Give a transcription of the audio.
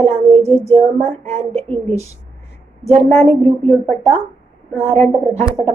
Language German and English. Germanic ഗ്രൂപ്പിൽ ഉൾപ്പെട്ട രണ്ട് പ്രധാനപ്പെട്ട.